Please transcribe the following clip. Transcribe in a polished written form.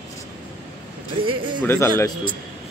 कुठे चाललायस तू?